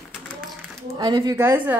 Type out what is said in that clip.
And if you guys